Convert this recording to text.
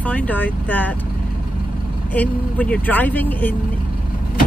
Found out that when you're driving in